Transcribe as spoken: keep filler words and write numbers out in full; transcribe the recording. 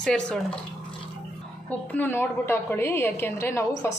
ಸೇರಿಸೋಣ. ಉಪ್ಪನ್ನು ನೋಡ್ಬಿಟ್ಟು ಹಾಕ್ಕೊಳ್ಳಿ, ಯಾಕೆಂದರೆ ನಾವು ಫಸ್ಟ್.